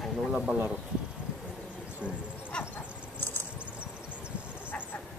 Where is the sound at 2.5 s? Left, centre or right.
Centre.